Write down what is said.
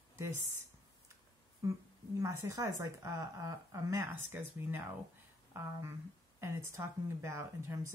This Masecha is like a mask, as we know, and it's talking about in terms